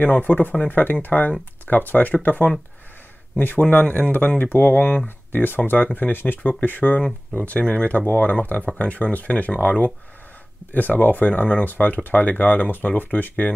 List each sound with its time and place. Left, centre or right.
0.0 s speech: left
3.7 s speech: left
4.4 s speech: left